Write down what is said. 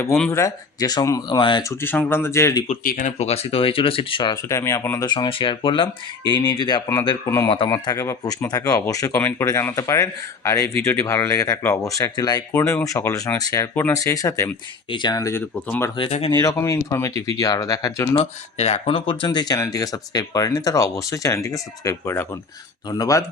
বন্ধুরা, যে ছুটি সংক্রান্ত যে রিপোর্টটি এখানে প্রকাশিত হয়েছিল সেটি সরাসরি আমি আপনাদের সঙ্গে শেয়ার করলাম। এই নিয়ে যদি আপনাদের কোনো মতামত থাকে বা প্রশ্ন থাকে, অবশ্যই কমেন্ট করে জানাতে পারেন। আর এই ভিডিওটি ভালো লেগে থাকলে অবশ্যই একটি লাইক করুন এবং সকলের সঙ্গে শেয়ার করুন। আর সেই সাথে এই চ্যানেলে যদি প্রথমবার হয়ে থাকেন, এরকমই ইনফরমেটিভ ভিডিও আরও দেখার জন্য যারা এখনও পর্যন্ত এই চ্যানেলটিকে সাবস্ক্রাইব করেনি, তারা অবশ্যই চ্যানেলটিকে সাবস্ক্রাইব করে রাখুন। ধন্যবাদ।